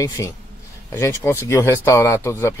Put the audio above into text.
Enfim, a gente conseguiu restaurar todos os aplicativos.